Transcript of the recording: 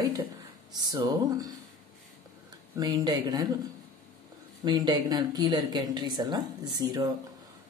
Right? So main diagonal கீழே இருக்க entries எல்லாம் 0.